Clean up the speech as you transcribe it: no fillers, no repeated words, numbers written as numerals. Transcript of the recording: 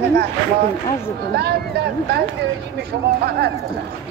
قهرمان بند از بند رژیم شما خواهد گذشت.